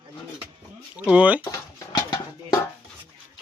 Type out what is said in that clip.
โอ้ย